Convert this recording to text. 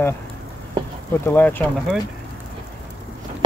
Put the latch on the hood.